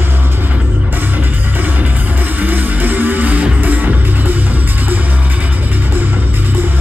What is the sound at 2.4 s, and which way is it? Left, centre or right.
Music, right.